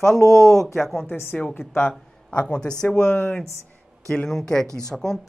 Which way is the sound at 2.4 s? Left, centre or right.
Centre.